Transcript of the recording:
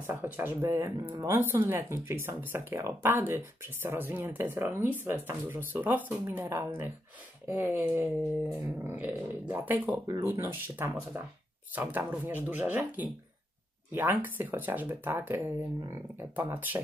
Chociażby monsun letni, czyli są wysokie opady, przez co rozwinięte jest rolnictwo, jest tam dużo surowców mineralnych. Dlatego ludność się tam osadza. Są tam również duże rzeki. Yangtze chociażby, tak, ponad 6